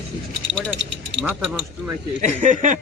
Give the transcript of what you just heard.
মাথা নষ্ট নাকি?